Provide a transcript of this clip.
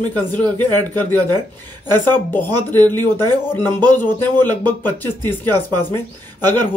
में कंसिडर करके ऐड कर दिया जाए। ऐसा बहुत रेयरली होता है और नंबर्स होते हैं वो लगभग 25-30 के आसपास में अगर।